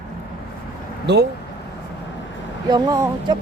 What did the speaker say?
No? 영어.